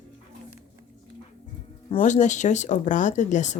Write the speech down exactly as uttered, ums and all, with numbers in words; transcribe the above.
Можна щось обрати для